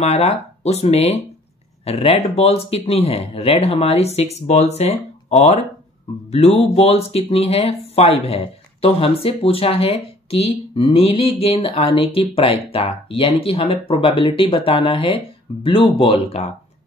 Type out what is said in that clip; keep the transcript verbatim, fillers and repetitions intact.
हमारा, उसमें red balls कितनी है? रेड हमारी सिक्स बॉल्स हैं और ब्लू बॉल्स कितनी है? फाइव है। तो हमसे पूछा है कि नीली गेंद आने की प्रायिकता, यानी कि हमें प्रोबेबिलिटी बताना है ब्लू बॉल का।